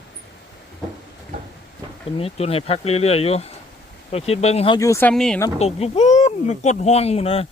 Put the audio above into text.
ตรงนี้จุดให้พักเรื่อยๆอยู่ ก็คิดเบิ่งเฮาอยู่ซ้ำนี่น้ำตกอยู่พูนกดห้องอยู่นะ